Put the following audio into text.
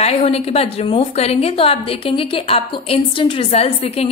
होने के बाद रिमूव करेंगे तो आप देखेंगे कि आपको इंस्टेंट रिजल्ट्स दिखेंगे।